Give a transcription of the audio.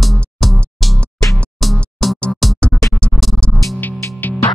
(no speech)